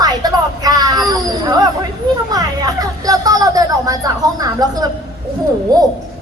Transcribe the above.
ตลอดกาลแล้วแบบเฮ้ยพี่ทำไมอ่ะ แล้วตอนเราเดินออกมาจากห้องน้ำเราคือแบบ โอ้โห